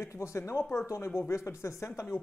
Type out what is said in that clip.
Que você não aportou no Ibovespa de 60 mil.